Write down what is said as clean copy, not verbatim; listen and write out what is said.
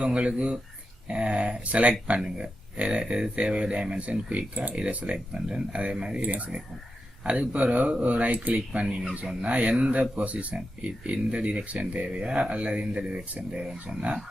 உங்களுக்கு செலக்ட் பண்ணுங்கள். எது தேவையோ டைமென்ஷன் குயிக்காக இதை செலக்ட் பண்ணுறேன். அதே மாதிரி இதையும் செலக்ட் பண்ணுறேன். அதுக்கு பிறகு ரைட் கிளிக் பண்ணீங்கன்னு சொன்னால் எந்த பொசிஷன், இந்த டிரெக்ஷன் தேவையா அல்லது இந்த டிரெக்ஷன் தேவைன்னு சொன்னால்.